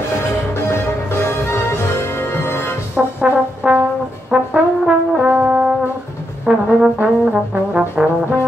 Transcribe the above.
(no speech)